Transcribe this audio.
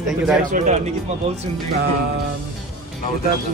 Thank you दाइ। यता।